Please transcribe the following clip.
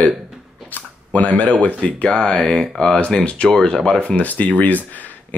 When I met up with the guy, his name's George. I bought it from the Steve Reeves.